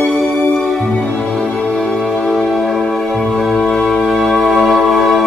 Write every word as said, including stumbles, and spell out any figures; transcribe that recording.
(no speech)